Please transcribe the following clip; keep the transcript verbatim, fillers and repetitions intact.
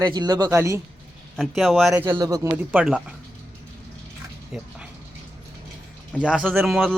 वाऱ्याची लबक आली आणि त्या वाऱ्याच्या लबकमध्ये पडला. हे पहा. म्हणजे असं जर मोजला.